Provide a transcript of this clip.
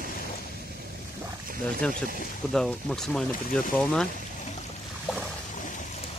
Дождемся, куда максимально придет волна.